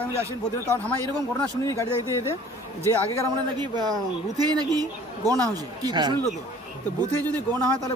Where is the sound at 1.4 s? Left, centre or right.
Centre.